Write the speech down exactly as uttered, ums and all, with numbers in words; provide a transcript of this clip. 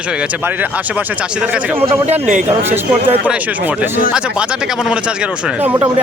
হয়ে গেছে বাড়ির আশেপাশে চাষিদের কাছে কেমন? মোটামুটি আর নেই, কারণ শেষ পর্যায়ে তো। প্রায় শেষ মুহূর্তে। আচ্ছা, বাজারটা কেমন মনে হচ্ছে আজকে রসুনের? না, মোটামুটি।